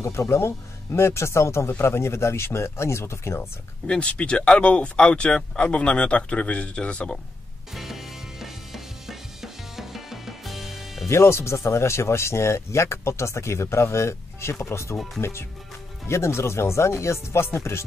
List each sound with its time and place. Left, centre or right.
0.0 s speech: left
3.8 s speech: centre
7.7 s music: centre
11.1 s speech: left